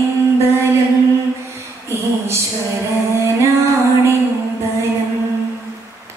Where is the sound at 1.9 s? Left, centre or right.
Right.